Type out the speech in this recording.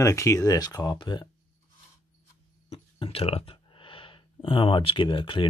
I'm going to keep this carpet until I might just give it a clean.